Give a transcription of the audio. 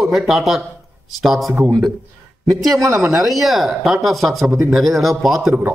டாடா ஸ்டாக்ஸுக்கு உண்டு. நிச்சயமாக நம்ம நிறைய டாடா ஸ்டாக்ஸை பற்றி நிறைய தடவை பார்த்துருக்குறோம்.